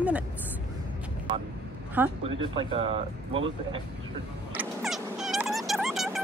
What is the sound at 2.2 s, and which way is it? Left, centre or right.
Speech, centre.